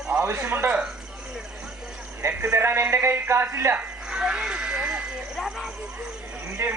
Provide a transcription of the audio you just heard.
ആവശ്യമുണ്ട്. നിനക്ക് തരാൻ എന്റെ കയ്യിൽ കാശില്ല. നിന്റെ.